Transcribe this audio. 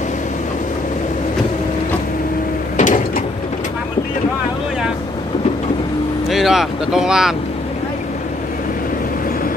នេះបាទតកងឡាន។